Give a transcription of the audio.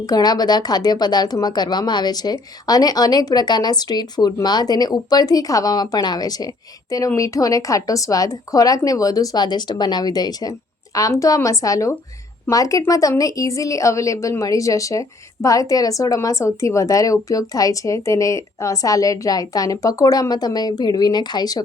ઘણા બધા ખાદ્ય પદાર્થોમાં કરવામાં આવે છે અને અનેક પ્રકારના સ્ટ્રીટ ફૂડમાં તેને ઉપરથી ખાવામાં પણ આવે છે. તેનો મીઠો અને ખાટો સ્વાદ ખોરાકને વધુ સ્વાદિષ્ટ બનાવી દે છે. આમ તો આ મસાલો માર્કેટમાં તમને ઇઝીલી અવેલેબલ મળી જશે. ભારતીય રસોડામાં સૌથી વધારે ઉપયોગ થાય છે. તેને સેલેડ, રાયતા અને પકોડામાં તમે ભેળવીને ખાઈ શકો.